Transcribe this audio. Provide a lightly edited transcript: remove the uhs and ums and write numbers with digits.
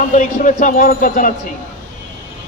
আন্তরিক শুভেচ্ছা মোবারকবাদ জানাচ্ছি।